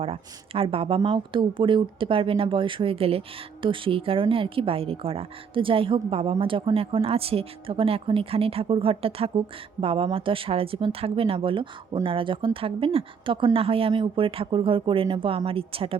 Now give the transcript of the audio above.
আর বাবা মাও তো উপরে উঠতে পারবে না বয়স হয়ে গেলে, তো সেই কারণে আর কি বাইরে করা। তো যাই হোক, বাবা মা যখন এখন আছে তখন এখন এখানে ঠাকুর ঘরটা থাকুক। বাবা মা তো আর সারা জীবন থাকবে না বলো, ওনারা যখন থাকবে না তখন না হয় আমি উপরে ঠাকুর ঘর করে নেব, আমার ইচ্ছাটা।